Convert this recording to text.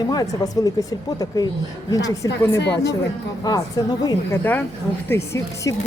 Немає, це у вас велике сільпо, такий в інших сільпо не це бачила. новинка. А, це новинка, да? Ух ти, сік.